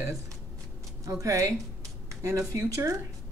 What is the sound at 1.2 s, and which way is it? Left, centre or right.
Speech, right.